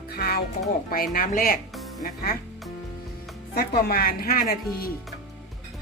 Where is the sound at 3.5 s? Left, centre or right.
Left.